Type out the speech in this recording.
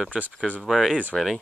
Just because of where it is, really.